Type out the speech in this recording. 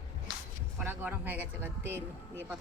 কড়া গরম হয়ে গেছে, এবার তেল দিয়ে।